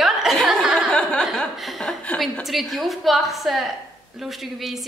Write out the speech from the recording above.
Ich bin in Rüti aufgewachsen, lustigerweise.